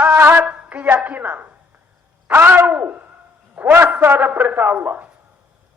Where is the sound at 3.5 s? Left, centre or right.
Right.